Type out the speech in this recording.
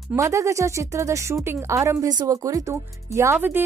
ಮದಗಜ ಚಿತ್ರದ ಶೂಟಿಂಗ್ ಆರಂಭಿಸುವ ಕುರಿತು ಯಾವುದೇ